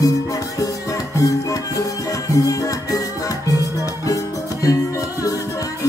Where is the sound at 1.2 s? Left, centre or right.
Left.